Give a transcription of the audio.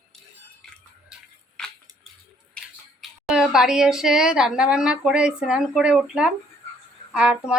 বাড়ি এসে রান্না বান্না করে স্নান করে উঠলাম। আর তোমার।